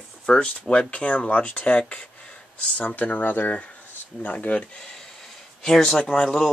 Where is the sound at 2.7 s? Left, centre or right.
Left.